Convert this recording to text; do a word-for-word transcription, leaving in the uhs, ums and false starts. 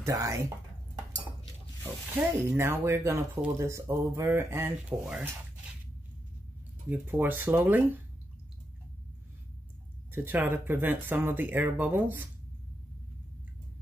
Die. Okay, now we're gonna pull this over and pour. You pour slowly to try to prevent some of the air bubbles.